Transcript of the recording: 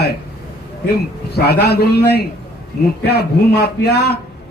आहे. हे साधा आंदोलन नाही, मोठ्या भूमाफिया.